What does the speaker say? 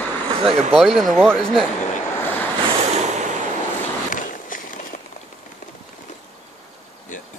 It's like a boil in the water, isn't it? Yeah.